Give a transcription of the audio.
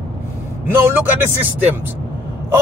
Now look at the systems.